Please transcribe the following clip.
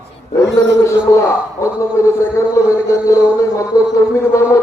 2 నిమిషముల 19 సెకండ్లు వెనుకంజలో ఉంది. మొత్తం 9 బహుమతులు.